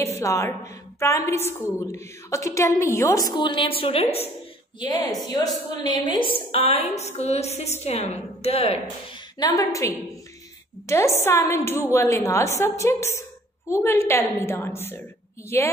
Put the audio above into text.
Mayflower Primary School. Okay, tell me your school name, students. Yes, your school name is Ain School System. Good. Number 3. Does Simon do well in all subjects? Who will tell me the answer? Yes.